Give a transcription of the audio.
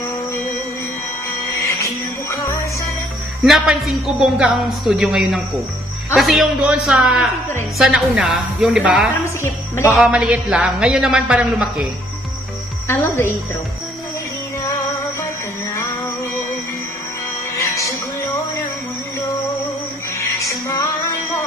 Napansin ko bongga ang studio ngayon ng Coke. Kasi yung doon sa nauna, yung di ba? Parang masikip. Maliit. Oo, maliit lang. Ngayon naman parang lumaki. I love the intro. Sa gulo ng mundo, samahan mo.